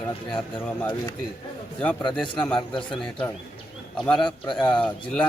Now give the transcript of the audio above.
ગણતરી હાથ ધરવામાં આવી હતી, જેમાં પ્રદેશના માર્ગદર્શન હેઠળ અમારા જિલ્લા.